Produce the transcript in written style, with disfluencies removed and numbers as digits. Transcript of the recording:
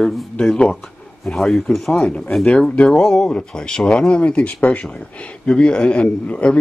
they look and how you can find them. And they're all over the place. So I don't have anything special here. You'll be and every